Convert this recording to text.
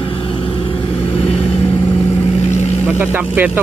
มันก็จำเป็นต้อ